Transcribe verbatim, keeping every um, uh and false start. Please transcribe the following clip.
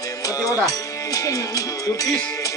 कतिवटा? Two piece.